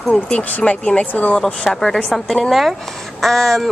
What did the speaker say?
We think she might be mixed with a little shepherd or something in there.